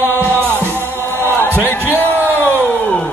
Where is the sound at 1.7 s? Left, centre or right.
Left.